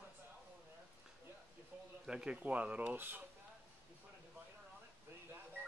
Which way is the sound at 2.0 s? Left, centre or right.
Centre.